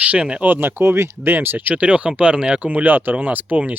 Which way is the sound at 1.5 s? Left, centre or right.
Right.